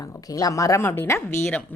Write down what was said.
ஓகேங்களா? மரம் அப்படின்னா வீரம்.